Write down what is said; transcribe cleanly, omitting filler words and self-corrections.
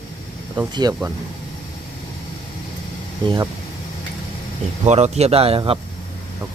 เราต้องเทียบก่อน นี่ครับ นี่พอเราเทียบได้นะครับ เรา